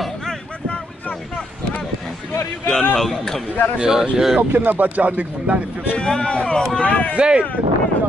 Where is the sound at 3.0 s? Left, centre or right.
Centre.